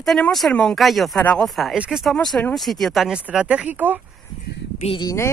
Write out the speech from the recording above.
Tenemos el Moncayo, Zaragoza. Es que estamos en un sitio tan estratégico. Pirineo.